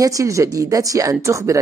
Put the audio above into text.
الجديدة أن تخبر.